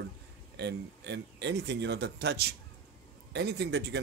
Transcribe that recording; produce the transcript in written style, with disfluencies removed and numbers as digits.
and anything, you know, the touch, anything that you can.